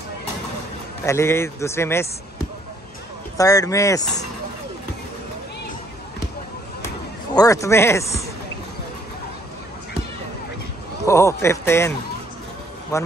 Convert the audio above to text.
पहली गई, दूसरी miss, third miss, fourth miss, oh fifth in. One.